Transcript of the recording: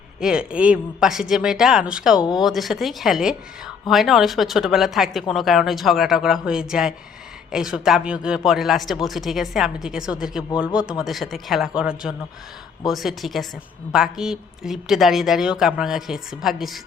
এই পাশে যে মেয়েটা আনুষ্কা, ও ওদের সাথেই খেলে। হয় না অনেক সময় ছোটোবেলা থাকতে কোনো কারণে ঝগড়া টগড়া হয়ে যায় এইসব। তা আমি ওকে পরে লাস্টে বলছি ঠিক আছে, আমি ঠিক আছে ওদেরকে বলবো তোমাদের সাথে খেলা করার জন্য। বলছে ঠিক আছে। বাকি লিফটে দাঁড়িয়ে দাঁড়িয়েও কামরাঙা খেয়েছি, ভাগ্যিস।